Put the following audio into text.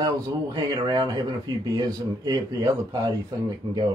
Males all hanging around having a few beers and every other party thing that can go